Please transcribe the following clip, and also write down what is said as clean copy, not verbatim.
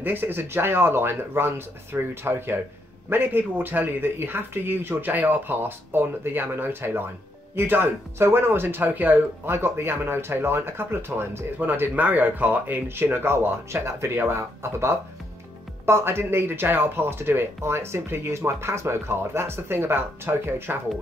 This is a JR line that runs through Tokyo. Many people will tell you that you have to use your JR pass on the Yamanote line. You don't. So when I was in Tokyo, I got the Yamanote line a couple of times. It's when I did Mario Kart in Shinagawa. Check that video out up above. But I didn't need a JR pass to do it. I simply used my Pasmo card. That's the thing about Tokyo travel.